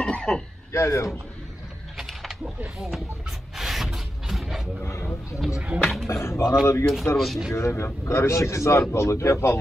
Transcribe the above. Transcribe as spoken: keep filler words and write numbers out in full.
Gel yavrum. Bana da bir göster bakayım, göremiyorum. Karışık, sarpalı, kefallı.